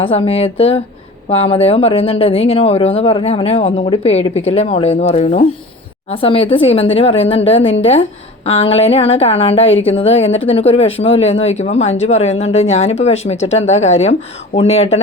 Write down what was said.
ആ സമയത്ത് വാമദേവൻ പറയുന്നുണ്ട്, നീ ഇങ്ങനെ ഓരോന്ന് പറഞ്ഞ് അവനെ ഒന്നും കൂടി പേടിപ്പിക്കല്ലേ മോളെ എന്ന് പറയുന്നു. ആ സമയത്ത് സീമന്തിനി പറയുന്നുണ്ട്, നിന്റെ ആങ്ങളേനെയാണ് കാണാണ്ടായിരിക്കുന്നത്, എന്നിട്ട് നിനക്കൊരു വിഷമമില്ലേ എന്ന് ചോദിക്കുമ്പോൾ മഞ്ജു പറയുന്നുണ്ട്, ഞാനിപ്പോൾ വിഷമിച്ചിട്ട് എന്താ കാര്യം, ഉണ്ണിയേട്ടനെ